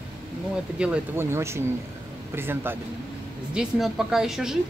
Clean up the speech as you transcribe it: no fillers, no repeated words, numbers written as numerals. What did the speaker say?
Но это делает его не очень презентабельным. Здесь мед пока еще жидкий.